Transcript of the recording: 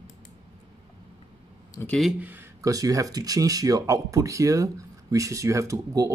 Okay, because you have to change your output here, which is you have to go